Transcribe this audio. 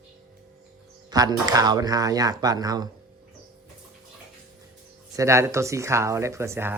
พันธุ์ขาวมันหายากบ้านเฮา เสียดายแต่ตัวสีขาวแหละ เพื่อสิหา